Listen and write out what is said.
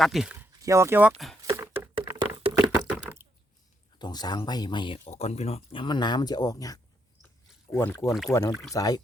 ตัดดิเกี่ยวออกเกี่ยวออก ต้องสร้างใบไม้ออกก่อนพี่น้องยามมันหนามันจะออกยาก กวนกวนกวนให้มันเป็นสาย